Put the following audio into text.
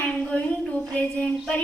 I am going to present.